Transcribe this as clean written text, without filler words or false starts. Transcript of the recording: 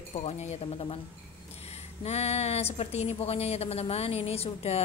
Pokoknya ya teman-teman. Nah, seperti ini pokoknya ya teman-teman. Ini sudah.